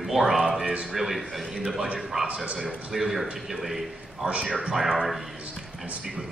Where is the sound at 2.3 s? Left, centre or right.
Right.